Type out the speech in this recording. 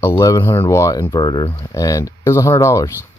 1100 watt inverter, and it was $100.